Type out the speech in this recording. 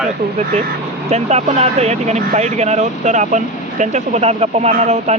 सोबत ते त्यांचा आपण आज या ठिकाणी बाईट घेणार आहोत. तर आपण त्यांच्यासोबत आज गप्पा मारणार आहोत. आणि